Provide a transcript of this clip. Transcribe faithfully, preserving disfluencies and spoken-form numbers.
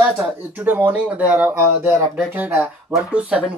That uh, today morning they are uh, they are updated uh, one to seven.